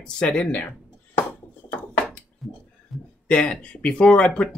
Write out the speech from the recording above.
Set in there. Then, before I put